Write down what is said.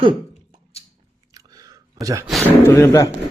আচ্ছা, চলে আমরা।